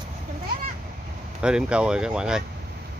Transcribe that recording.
Tới điểm câu rồi các bạn ơi.